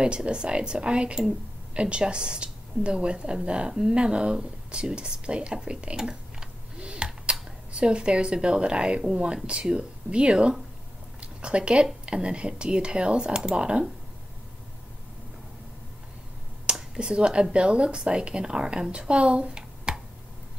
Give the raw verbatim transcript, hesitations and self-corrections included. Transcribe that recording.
To the side so I can adjust the width of the memo to display everything. So if there's a bill that I want to view, click it and then hit details at the bottom. This is what a bill looks like in R M twelve.